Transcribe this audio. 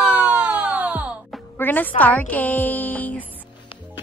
We're gonna stargaze.